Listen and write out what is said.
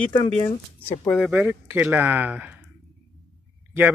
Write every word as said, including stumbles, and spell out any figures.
Y también se puede ver que la llave.